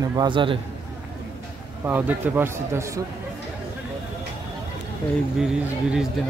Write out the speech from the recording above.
বাজারে পাও দিতে পারছি দর্শক। এই ব্রিজ দিয়ে।